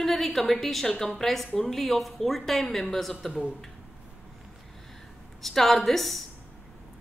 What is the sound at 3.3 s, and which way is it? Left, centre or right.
Speech, centre.